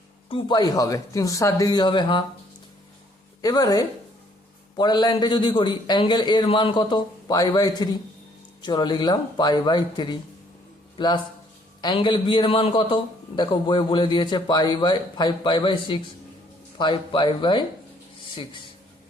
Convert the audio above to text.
2 পাই হবে, 360 ডিগ্রি হবে। হ্যাঁ, এবারে পরের লাইনটা যদি করি, অ্যাঙ্গেল এর মান কত? Pi by 3। চলো লিখলাম pi by 3 plus angle B এর মান কত? দেখো, বইয়ে বলে দিয়েছে pi by 5 pi by 6, 5 pi by 6।